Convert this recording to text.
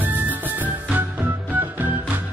(no speech)